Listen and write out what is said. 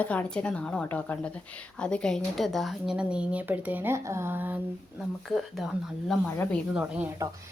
കാണിച്ചതിന്റെ നാണം കേട്ടോ കണ്ടത്. അത് കഴിഞ്ഞിട്ട് ഇതാ ഇങ്ങനെ നീങ്ങിയപ്പോഴത്തേന് നമുക്ക് ഇതാ നല്ല മഴ പെയ്ത് തുടങ്ങി കേട്ടോ.